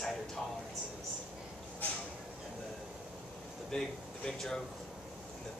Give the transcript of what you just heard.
Tighter tolerances. And the big joke in the